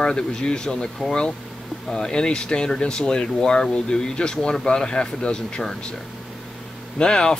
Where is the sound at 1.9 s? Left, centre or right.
Centre.